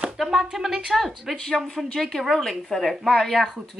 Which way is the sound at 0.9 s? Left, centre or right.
Centre.